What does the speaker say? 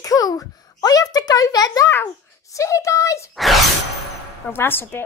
Cool. I have to go there now. See you guys. Well, that's a bit